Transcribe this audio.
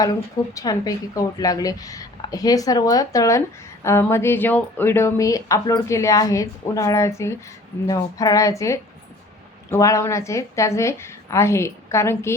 घालून खूप छानपैकी कवट लागले. हे सर्व तळण मध्ये जो व्हिडिओ मी अपलोड केले आहेत उन्हाळ्याचे, फराळाचे, वाळवण्याचे, त्याचे आहे. कारण की.